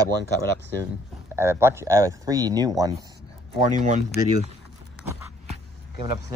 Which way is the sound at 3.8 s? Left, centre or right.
Right.